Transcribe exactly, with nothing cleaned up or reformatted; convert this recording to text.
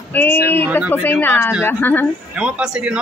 Essa semana Eita, ficou sem vendeu nada. bastante. É uma parceria.